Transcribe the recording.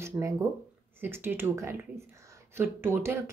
Mango, 62 calories. So total